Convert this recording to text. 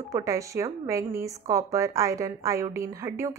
Potassium, manganese, copper, iron, iodine हड्डियों के।